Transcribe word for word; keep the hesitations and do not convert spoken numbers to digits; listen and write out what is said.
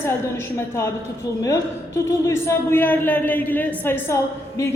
Dönüşüme tabi tutulmuyor? Tutulduysa bu yerlerle ilgili sayısal bilgi